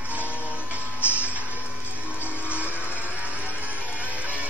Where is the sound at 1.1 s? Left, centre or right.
Right.